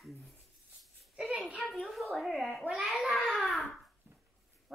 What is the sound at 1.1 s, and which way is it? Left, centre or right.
Speech, centre.